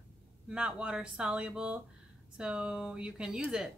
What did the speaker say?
Not water soluble, so you can use it.